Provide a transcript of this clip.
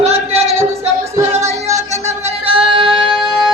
ಪ್ರಾಪ್ತಿಯಾಗಲೆಂದು ಶಪಿಸುವಳ. ಅಯ್ಯೋ ಕನ್ನಮಗಳಿರ.